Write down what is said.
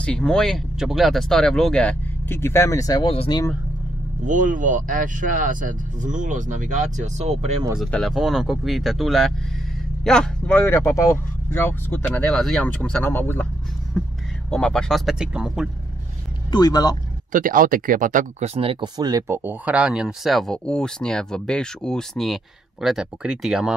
Moj, če pogledate stare vloge, Kiki Family se je vozil z njim. Volvo S60 v nulo z navigacijo, s opremo, z telefonom, kot vidite tule. Ja, 2 jurja pa pol, žal, skuter ne dela, z jamčkom se nama vozila. Bova pa šla s biciklom okoli. Tu je bilo. Toti avtek je pa tako, kot sem rekel, ful lepo ohranjen, vse v usnje, v bež usnji. Poglejte, pokriti ga.